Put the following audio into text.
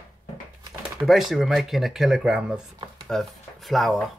So basically we're making a kilogram of flour.